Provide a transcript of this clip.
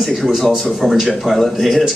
Who was also a former jet pilot. They hit its